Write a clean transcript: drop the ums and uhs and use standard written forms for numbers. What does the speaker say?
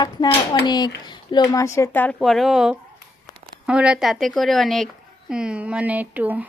পাখনা অনেক লোম আসে, তারপরেও ওরা তাতে করে অনেক মানে একটু।